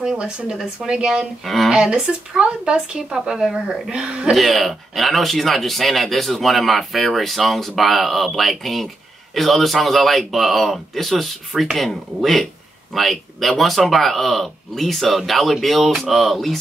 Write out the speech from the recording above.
Listen to this one again, and this is probably the best K-pop I've ever heard. Yeah, and I know she's not just saying that. This is one of my favorite songs by Blackpink. There's other songs I like, but this was freaking lit. Like that one song by Lisa, Dollar Bills, Lisa.